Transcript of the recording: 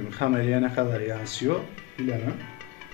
Kameraya ne kadar yansıyor bilemem.